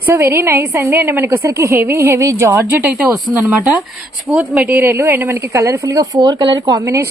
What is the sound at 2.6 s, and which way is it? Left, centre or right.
Speech, right.